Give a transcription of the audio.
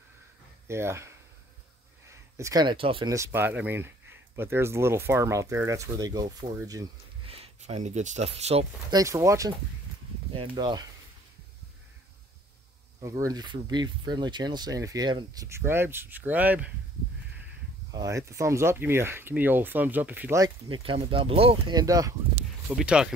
Yeah. It's kind of tough in this spot. I mean, but there's the little farm out there. That's where they go forage and find the good stuff. So thanks for watching. And Uncle Ranger for Bee Friendly Channel saying if you haven't subscribed, subscribe. Hit the thumbs up. Give me an old thumbs up if you'd like. Make a comment down below, and we'll be talking.